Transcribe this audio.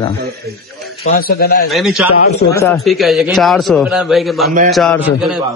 500 देना है। नहीं, 400, ठीक है, 400 भाई के बाद 400।